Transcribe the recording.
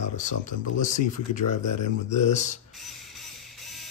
Out of something, but let's see if we could drive that in with this.